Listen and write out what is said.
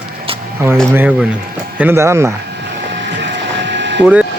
আমাদের মেহগনি। এনে দাঁড়ান না। ওরে।